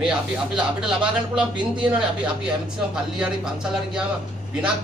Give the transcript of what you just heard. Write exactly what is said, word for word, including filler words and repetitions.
මේ අපි අපි අපිට ලබා ගන්න පුළුවන් පින් තියෙනවනේ. අපි අපි හැමතිස්සෙම පල්ලි හරි පන්සල් හරි ගියාම පිනක්.